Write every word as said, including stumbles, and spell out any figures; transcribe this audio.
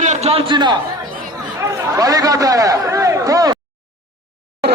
John Cena வழிகாட்டாங்க. போ.